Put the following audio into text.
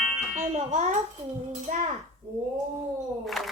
잘 먹었습니다. 오.